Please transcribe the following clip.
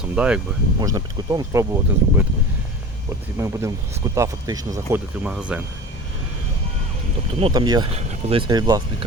Да, якби можна під кутом спробувати зробити. От і ми будемо з кута фактично заходити в магазин. Тобто, ну, там є пропозиція від власника.